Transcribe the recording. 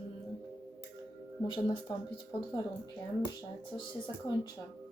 Może nastąpić pod warunkiem, że coś się zakończy.